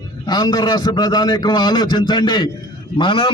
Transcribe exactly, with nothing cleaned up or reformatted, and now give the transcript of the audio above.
ఆంధ్ర రాష్ట్ర ప్రధానికం ఆలోచించండి. మనం.